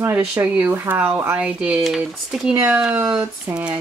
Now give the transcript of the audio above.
I wanted to show you how I did sticky notes and